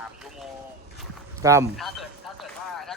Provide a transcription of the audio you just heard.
3 ชั่วโมง ครับ ถ้าเกิดว่า